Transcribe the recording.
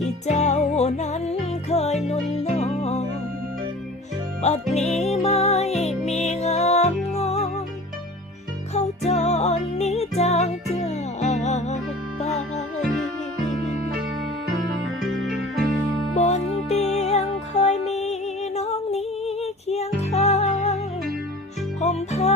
ที่เจ้านั้นเคยหนุนนอน บัดนี้ไม่มีงามงอน เขาจรนี้จางจากไป บนเตียงเคยมีน้องนี้เคียงข้าง ห่มผ้า